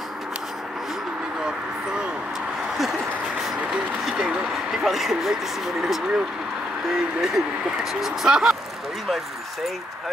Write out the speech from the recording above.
You the nigga off the phone. He can't wait. He probably can't wait to see one of them real things. Bro, these might be the same type.